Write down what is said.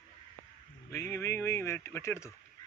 വിഴുങ്ങി വിഴുങ്ങി വിഴുങ്ങി വെട്ടിയെടുത്തു.